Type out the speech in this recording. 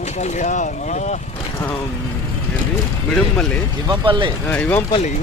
ఏంది మిడుంపల్లి, ఇవ్వంపల్లి. ఇవంపల్లి.